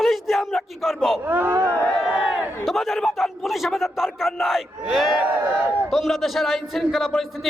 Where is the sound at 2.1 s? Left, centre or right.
Centre.